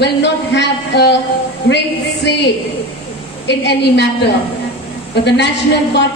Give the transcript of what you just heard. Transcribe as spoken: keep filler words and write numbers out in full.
Will not have a great say in any matter. But the National Party.